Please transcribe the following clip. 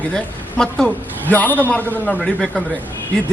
ಮತ್ತು ಜ್ಞಾನದ ಮಾರ್ಗದಲ್ಲಿ ನಾವು ನಡಿಬೇಕಂದ್ರೆ ಈ.